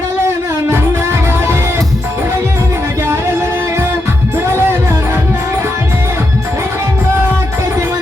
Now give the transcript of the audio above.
ಬಿಡಲೇನ ನನ್ನ ಗಾಡಿ ಹುಡುಗಿ ನಿನ್ನ ಗ್ಯಾರೇಜ್ನಾಗ, ಬಿಡಲೇನ ನನ್ನ ಗಾಡಿ, ಹೆಂಗೆಂಗೋ ಆಕ್ಕೈತಿ.